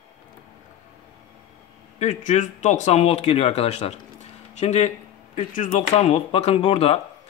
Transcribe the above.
390 volt geliyor arkadaşlar. Şimdi 390 volt. Bakın burada.